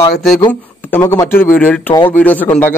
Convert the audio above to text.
ഭാഗത്തേക്കും നമുക്ക് മറ്റൊരു video, troll videos ഒക്കെ ഉണ്ടാക്കാൻ.